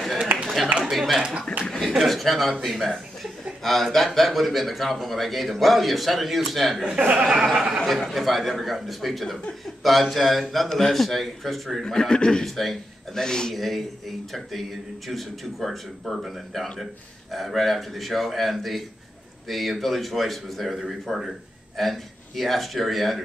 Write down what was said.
Cannot be met. It just cannot be met. That would have been the compliment I gave them. Well, you've set a new standard, if I'd ever gotten to speak to them. But nonetheless, Christopher went on to his thing, and then he took the juice of 2 quarts of bourbon and downed it right after the show, and the Village Voice was there, the reporter, and he asked Gerry Anderson.